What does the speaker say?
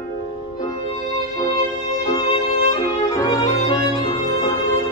(no speech)